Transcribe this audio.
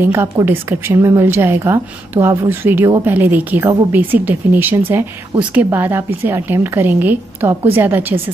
Link आपको description में मिल जाएगा, तो आप उस वीडियो को पहले देखिएगा, वो बेसिक डेफिनेशंस हैं, उसके बाद आप इसे अटेम्प्ट करेंगे तो आपको ज़्यादा अच्छे से।